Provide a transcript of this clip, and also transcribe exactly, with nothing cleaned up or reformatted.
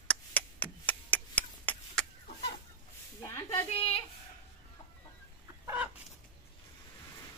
ఏంటది?